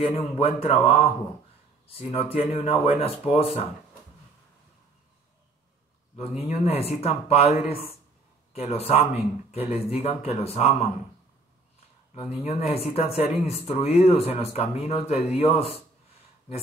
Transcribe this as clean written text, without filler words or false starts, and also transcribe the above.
Tiene un buen trabajo, si no tiene una buena esposa. Los niños necesitan padres que los amen, que les digan que los aman. Los niños necesitan ser instruidos en los caminos de Dios.